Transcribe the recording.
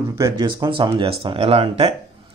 Prepare చేసుకొని some చేస్తాం. ఎలా అంటే,